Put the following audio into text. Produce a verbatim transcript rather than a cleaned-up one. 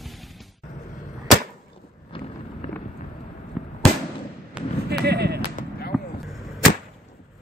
Yeah.